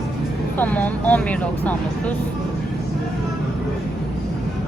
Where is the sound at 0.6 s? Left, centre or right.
Centre.